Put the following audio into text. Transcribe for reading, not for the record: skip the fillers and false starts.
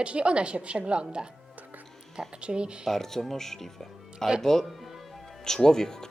Czyli ona się przegląda. Tak. Tak, czyli Bardzo możliwe. Albo człowiek,